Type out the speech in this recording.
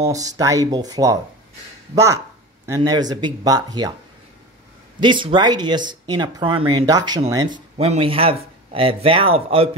Stable flow. But, and there is a big but here, this radius in a primary induction length, when we have a valve open